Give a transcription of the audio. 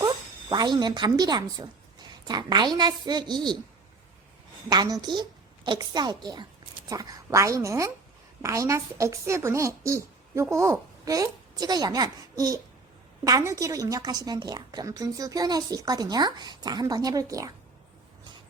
Y는 반비례 함수. 자, 마이너스 2 나누기 x 할게요. 자, y는 마이너스 x분의 2. 요거를 찍으려면 이 나누기로 입력하시면 돼요. 그럼 분수 표현할 수 있거든요. 자, 한번 해볼게요.